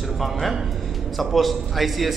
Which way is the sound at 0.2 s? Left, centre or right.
Centre.